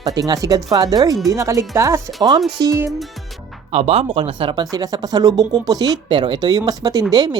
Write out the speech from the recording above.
Pati nga si Godfather, hindi nakaligtas. Omsim! Aba, mukhang nasarapan sila sa pasalubong kong pusit, pero ito yung mas matindi, may